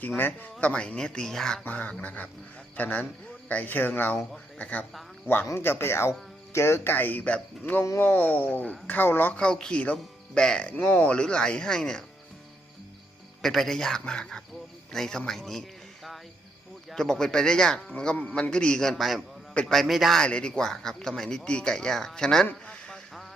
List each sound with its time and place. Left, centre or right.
0.2 s speech: left
0.6 s speech: left
1.6 s speech: left
5.5 s speech: left
6.9 s speech: left
9.3 s speech: centre
10.8 s speech: left
11.1 s speech: centre
13.4 s a man's voice: centre
16.9 s a man's voice: centre
20.1 s speech: centre
22.6 s a sound: left